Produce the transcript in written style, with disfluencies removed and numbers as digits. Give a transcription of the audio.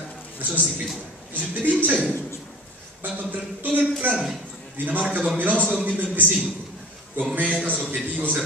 Nación Ciclista. Y si usted pincha ahí, va a encontrar todo el plan Dinamarca 2011-2025, con metas, objetivos,